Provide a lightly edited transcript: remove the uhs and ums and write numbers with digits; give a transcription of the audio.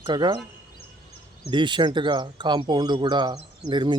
చక్కగా డీసెంట్గా కాంపౌండ్ కూడా నిర్మించారు.